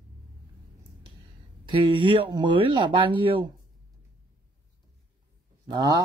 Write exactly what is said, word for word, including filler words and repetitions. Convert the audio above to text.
Thì hiệu mới là bao nhiêu? Đó.